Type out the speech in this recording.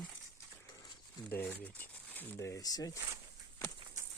9, 10.